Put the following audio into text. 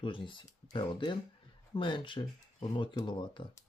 Потужність P1 менше 1 кВт.